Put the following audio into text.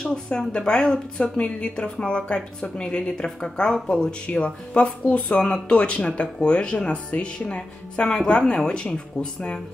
Добавила 500 мл молока, 500 мл какао, получила. По вкусу оно точно такое же, насыщенное. Самое главное, очень вкусное.